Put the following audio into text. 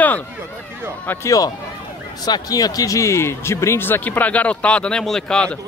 Aqui, ó. Saquinho aqui de brindes aqui pra garotada, né, molecada?